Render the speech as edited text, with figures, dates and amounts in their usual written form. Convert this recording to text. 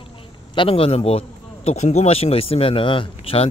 다른 거는 뭐 또 궁금하신 거 있으면은 저한테.